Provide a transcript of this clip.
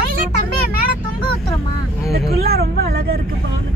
தம்பியை மேல தொங்க ஊத்துறோமா? இந்த குல்லா ரொம்ப அழகா இருக்கு.